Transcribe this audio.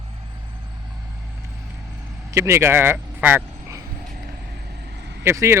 คลิปนี้ก็ฝาก FC.